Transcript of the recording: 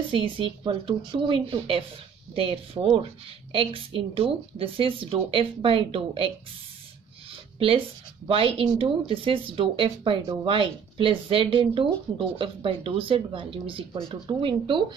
This is equal to 2 into f. Therefore, x into this is dou f by dou x plus y into this is dou f by dou y plus z into dou f by dou z value is equal to 2 into.